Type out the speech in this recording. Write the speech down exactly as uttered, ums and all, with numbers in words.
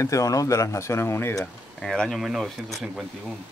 De Honor de las Naciones Unidas en el año mil novecientos cincuenta y uno.